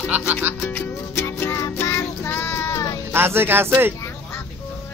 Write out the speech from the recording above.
Asik asik.